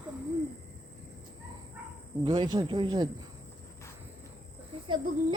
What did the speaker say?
Go inside, go inside. Sabog na.